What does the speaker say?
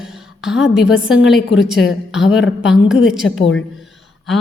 ആ ദിവസങ്ങളെക്കുറിച്ച് അവർ പങ്കുവച്ചപ്പോൾ.